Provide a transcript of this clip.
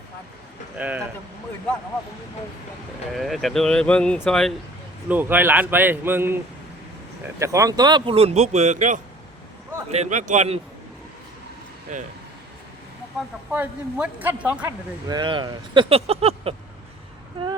เออ ถ้าจะมื่นว่าเขาว่าผมมีงู เออก็ดูเลยมึงซอยลูกซอยหลานไปมึงเจ้าของตัวผู้รุ่นบุกเบิกเนาะเล่นมาก่อนเออ มาก่อนกับก้อยนี่มดขั้นสองขั้นเลย เออ